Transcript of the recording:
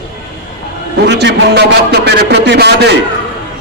কুরুচিপূর্ণ বক্তব্যের প্রতিবাদে।